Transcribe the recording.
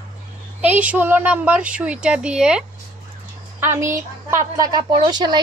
এই 16 নাম্বার সুইটা দিয়ে আমি পাতলা কাপড়ও সেলাই।